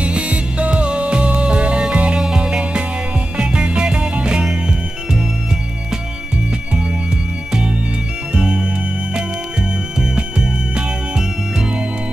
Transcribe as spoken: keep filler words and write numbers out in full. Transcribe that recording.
Ito.